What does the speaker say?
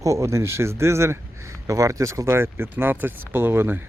1,6 дизель, вартість складає 15,5.